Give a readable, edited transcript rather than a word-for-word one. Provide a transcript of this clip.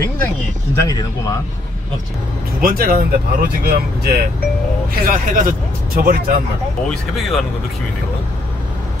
굉장히 긴장이 되는구만. 두 번째 가는데 바로 지금 이제 해가 져버리지 않나. 거의 새벽에 가는 거 느낌이네요.